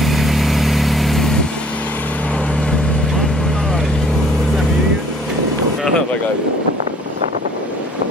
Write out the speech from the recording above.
Bon voyage. What does that mean again? I don't know if I got you.